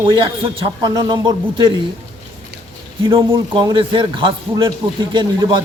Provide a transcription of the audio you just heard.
ওই 156 নম্বর বুথেরই তৃণমূল কংগ্রেসের ঘাসফুলের প্রতীকে নির্বাচন।